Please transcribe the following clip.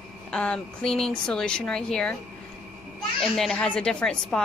Cleaning solution right here. And then it has a different spot.